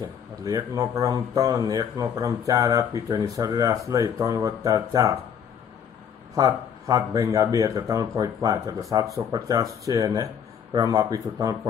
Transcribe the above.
એટલે એકનો ક્રમ 3 ને એકનો ક્રમ 4 આપી તો એની સરેરાશ લઈ 3 વત્તા 4 7, 7 ભાગ્યા 2 એટલે 3.5, એટલે 750 છે એને ક્રમ આપીશું 3.